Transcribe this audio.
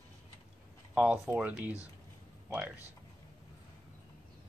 All four of these wires.